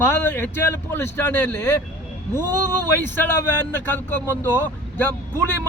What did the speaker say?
HAL police ಠಾಣೆಯಲ್ಲಿ 3 Hoysala van ಕರ್ಕೊಂಬಂದು ಕೂಲಿ.